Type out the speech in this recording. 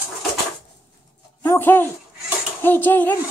Okay. Hey, Jaden.